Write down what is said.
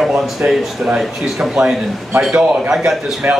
On stage tonight. She's complaining. My dog, I got this male.